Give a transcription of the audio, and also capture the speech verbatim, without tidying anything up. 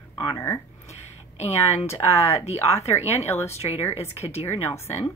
honor. And uh, the author and illustrator is Kadir Nelson.